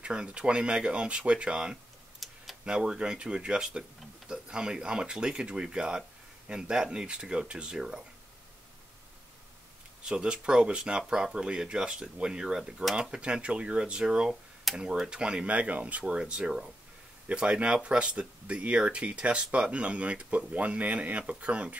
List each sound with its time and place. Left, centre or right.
0.0 s speech: centre
2.2 s tick-tock: centre
2.6 s speech: centre
10.0 s speech: centre